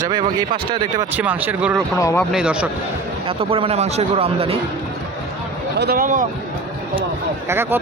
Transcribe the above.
যাবে। এবং এই পাশটা দেখতে পাচ্ছি মাংসের গরুর কোনো অভাব নেই দর্শক, এত পরিমাণে মাংসের গরু আমদানি। কাকা কত?